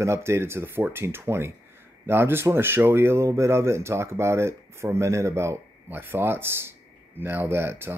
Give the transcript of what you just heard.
Been updated to the 1420. Now I just want to show you a little bit of it and talk about it for a minute about my thoughts now that